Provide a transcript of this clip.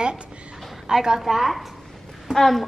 I got that.